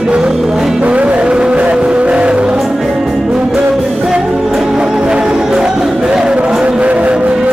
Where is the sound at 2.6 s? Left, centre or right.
Centre.